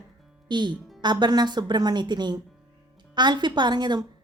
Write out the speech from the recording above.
ഈ അപർണ സുബ്രഹ്മണ്യത്തിനെയും. ആൽഫി പറഞ്ഞതും.